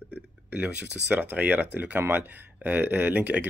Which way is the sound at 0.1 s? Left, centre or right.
Centre.